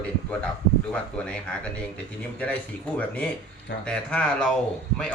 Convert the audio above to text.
เด่นตัวดับหรือว่าตัวไหนหากันเอง แต่ทีนี้มันจะได้4คู่แบบนี้ ครับ แต่ถ้าเราไม่